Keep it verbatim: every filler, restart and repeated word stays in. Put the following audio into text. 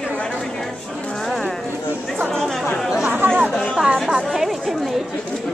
Right over here. 把他的把把 Perry 跟媒体。